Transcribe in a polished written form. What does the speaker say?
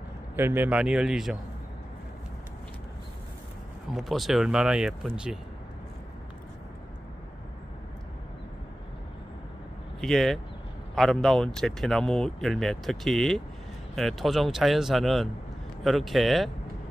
열매 많이 열리죠. 한번 보세요. 얼마나 예쁜지. 이게 아름다운 제피나무 열매, 특히 토종 자연산은 이렇게.